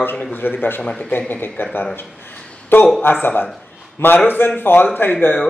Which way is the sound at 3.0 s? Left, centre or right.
Left.